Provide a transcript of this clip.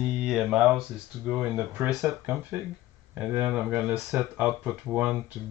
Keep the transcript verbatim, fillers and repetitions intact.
Mouse is to go in the preset config, and then I'm gonna set output one to